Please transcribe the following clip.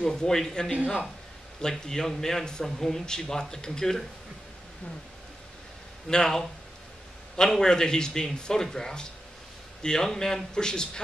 Avoid ending up like the young man from whom she bought the computer. Now, unaware that he's being photographed, the young man pushes